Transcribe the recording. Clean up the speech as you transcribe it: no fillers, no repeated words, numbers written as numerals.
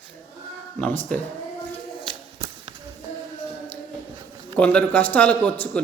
నమస్తే. కొందరు కష్టాలు కోర్చుకుని.